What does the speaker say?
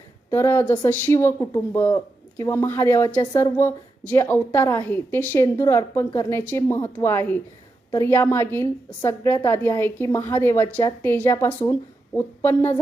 तर जसं शिवकुटुंब किंवा महादेवाच्या सर्व जे अवतार आहे ते शेंदूर अर्पण करण्याचे महत्त्व आहे. तर यामागील सगळ्यात आधी आहे की महादेवाच्या तेजापासून उत्पन्न.